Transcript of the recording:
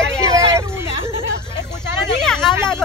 Escucharon lo que habla.